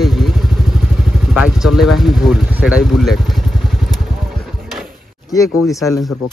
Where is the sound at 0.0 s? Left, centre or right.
Centre.